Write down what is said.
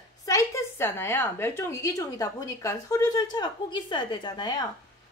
사이테스잖아요. 멸종 위기종이다 보니까 서류 절차가 꼭 있어야 되잖아요.